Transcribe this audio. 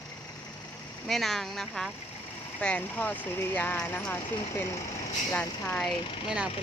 แม่นางนะคะ แฟนพ่อสุริยานะคะ ซึ่งเป็นหลานชายแม่นางเป็น